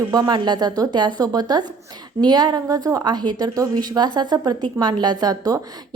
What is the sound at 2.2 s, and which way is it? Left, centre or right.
A woman's voice, right.